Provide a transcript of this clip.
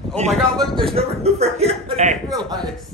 Oh my God, look, there's no roof right here. I didn't realize.